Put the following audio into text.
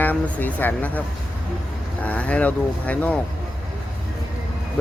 ามสีสันนะครับ ให้เราดูภายนอก